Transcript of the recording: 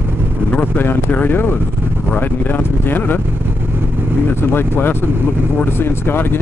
From North Bay, Ontario, is riding down from Canada. Meeting us in Lake Placid. Looking forward to seeing Scott again.